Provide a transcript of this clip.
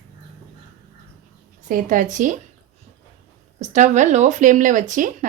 சேர்த்தாச்சு. ஸ்டவ்வை லோ ஃப்ளேமில் வச்சு.